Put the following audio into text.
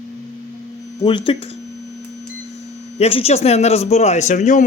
Пультик. Якщо чесно, я не розбираюся в ньому.